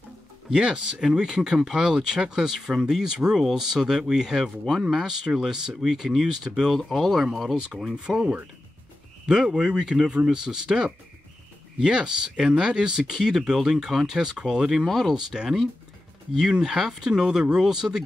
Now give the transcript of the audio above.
Yes, and we can compile a checklist from these rules so that we have one master list that we can use to build all our models going forward. That way we can never miss a step. Yes, and that is the key to building contest quality models, Danny. You have to know the rules of the